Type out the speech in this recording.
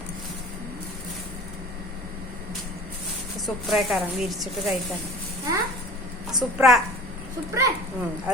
സുപ്രേക്കാരം വിരിച്ചിട്ട് കഴിക്കാൻ. സുപ്ര. സുപ്രേ.